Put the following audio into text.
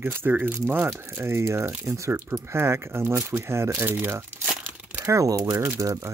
Guess there is not a insert per pack unless we had a parallel there that